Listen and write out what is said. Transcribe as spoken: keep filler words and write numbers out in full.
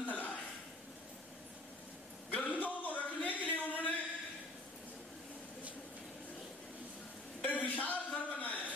लाए। ग्रंथों को रखने के लिए उन्होंने एक विशाल घर बनाया।